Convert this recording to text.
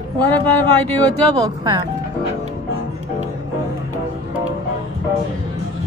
What about if I do a double clamp?